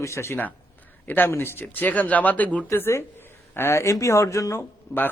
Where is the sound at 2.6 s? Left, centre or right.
Left.